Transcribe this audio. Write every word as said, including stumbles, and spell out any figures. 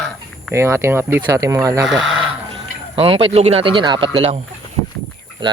Ito yung ating update sa ating mga alaga. Ang paitlogin natin dyan, apat na lang.